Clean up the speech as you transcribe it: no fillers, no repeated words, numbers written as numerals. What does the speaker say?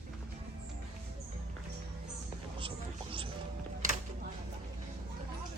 99 set.